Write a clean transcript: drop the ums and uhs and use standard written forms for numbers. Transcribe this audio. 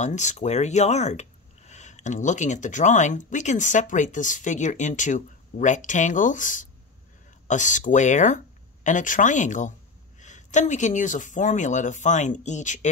1 square yard. And looking at the drawing, we can separate this figure into rectangles, a square, and a triangle. Then we can use a formula to find each